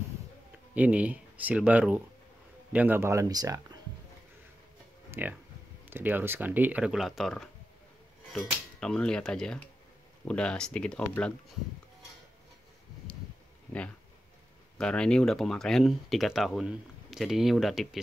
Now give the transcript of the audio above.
Ini seal baru dia nggak bakalan bisa ya, jadi harus ganti regulator. Tuh temen lihat aja, udah sedikit oblak ya, karena ini udah pemakaian 3 tahun, jadi ini udah tipis.